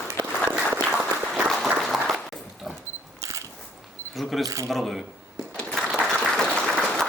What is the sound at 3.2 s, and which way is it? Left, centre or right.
Biting, right.